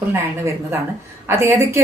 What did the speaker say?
999 വരുന്നതാണ്. അത് ഏതൊക്കെ?